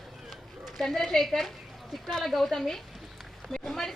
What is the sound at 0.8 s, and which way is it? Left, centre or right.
A woman's voice, centre.